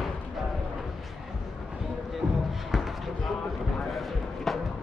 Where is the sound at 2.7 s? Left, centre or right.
Centre.